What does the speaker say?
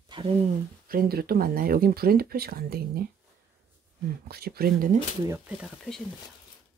다른 브랜드로 또 만나요. 여긴 브랜드 표시가 안 돼 있네. 굳이 브랜드는 이 옆에다가 표시해놓자.